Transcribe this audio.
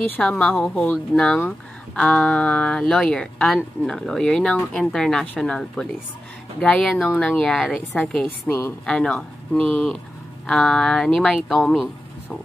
Siya maho-hold ng lawyer ng international police. Gaya nung nangyari sa case ni Mai Tommy. So,